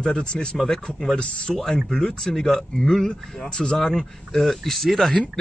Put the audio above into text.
Werde das nächste Mal weggucken, weil das ist so ein blödsinniger Müll, zu sagen, ich sehe da hinten